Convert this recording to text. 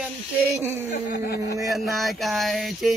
Chính, Nguyễn hai cái chính.